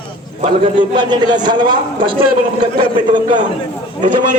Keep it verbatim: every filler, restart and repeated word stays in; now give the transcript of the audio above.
వాళ్ళకి ఇంపార్టెంట్ గా సెలవా. ఫస్ట్ మనం కట్టే ప్రతి ఒక్క యజమాని.